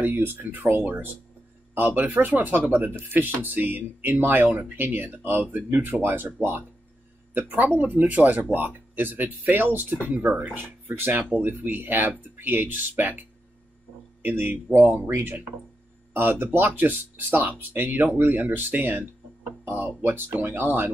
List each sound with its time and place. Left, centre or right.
0.0 s speech: right
10.6 s speech: right
14.2 s speech: right
16.1 s speech: right
19.6 s a sound: right
20.0 s speech: right